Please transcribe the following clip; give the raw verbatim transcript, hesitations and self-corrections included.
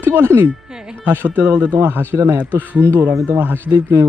বলেনি? হ্যাঁ। আর সত্যি কথা বলতে তোমার হাসিটা না এত সুন্দর, আমি তোমার হাসিতেই প্রেমে।